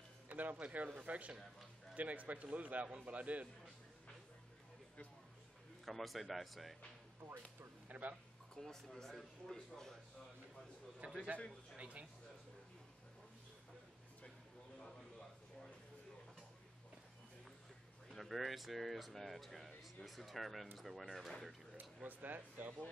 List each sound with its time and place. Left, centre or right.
0.3 s speech: right
5.9 s speech: centre
7.2 s speech: centre
7.9 s speech: right
8.5 s speech: centre
11.0 s speech: right
18.1 s speech: centre
21.7 s speech: right